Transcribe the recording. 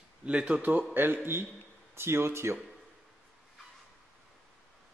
Letoto li tiotio.